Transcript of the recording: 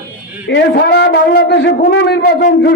এছাড়া বাংলাদেশে কোনো নির্বাচন।